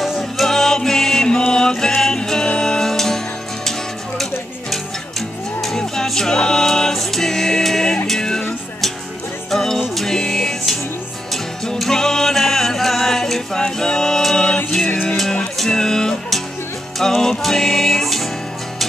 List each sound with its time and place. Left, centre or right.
0.4 s music: centre
5.6 s music: centre
9.5 s music: centre